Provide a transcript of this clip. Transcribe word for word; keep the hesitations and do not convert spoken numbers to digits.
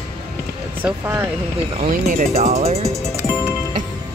But so far, I think we've only made a dollar.